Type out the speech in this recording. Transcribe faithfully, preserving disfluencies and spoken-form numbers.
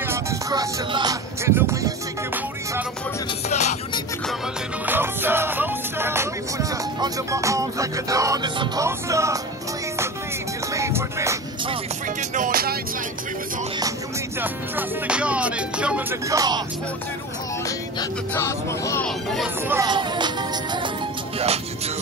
I just crush a lot. And the way you shake your booty, I don't want you to stop. You need to come a little closer. Closer. And let me put you under my arms like a dawn is supposed to. Please believe you leave with me. We be freaking all night like we was on it. You need to trust the God and jump in the car. For a little heartache at the Taj Mahal. What's love? Got to do.